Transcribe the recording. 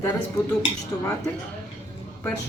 Зараз буду куштувати. Перше.